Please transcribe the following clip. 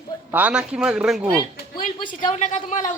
आणा की मग रंगू. बैल पशी जाऊ नका तुम्हाला.